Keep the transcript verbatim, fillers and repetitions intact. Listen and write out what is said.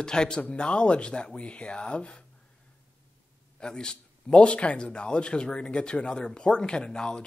The types of knowledge that we have, at least most kinds of knowledge, because we're going to get to another important kind of knowledge.